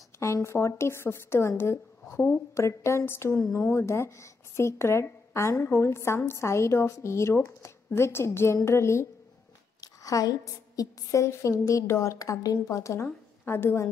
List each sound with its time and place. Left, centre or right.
0.2 s a woman's voice: left
9.8 s a woman's voice: left